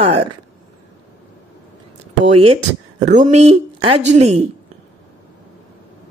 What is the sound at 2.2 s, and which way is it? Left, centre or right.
Speech, right.